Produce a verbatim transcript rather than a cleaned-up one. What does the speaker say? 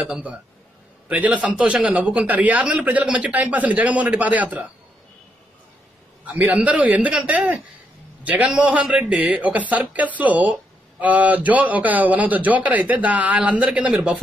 అదంతా ప్రజలు సంతోషంగా నవ్వుకుంటారు. ఈ ఆరు నెలలు ప్రజలకు మంచి టైం పాస్ అండి జగన్మోహన్ రెడ్డి పాదయాత్ర. మీరందరూ ఎందుకంటే జగన్మోహన్ రెడ్డి ఒక సర్కస్ లో జో ఒక one of the joker అయితే దా వాళ్ళందరి కింద మీరు బఫూన్.